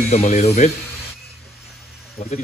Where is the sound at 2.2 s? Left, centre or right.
Centre.